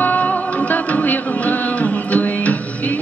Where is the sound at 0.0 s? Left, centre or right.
Left.